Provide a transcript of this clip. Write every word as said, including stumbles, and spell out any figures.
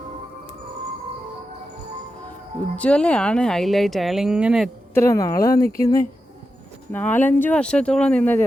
ഉജ്ജ്വലയാണ് highlight. അയാളിങ്ങനെ എത്ര നാളാണ് നിൽക്കുന്നത്, നാലഞ്ച് വർഷത്തോളം നിന്ന.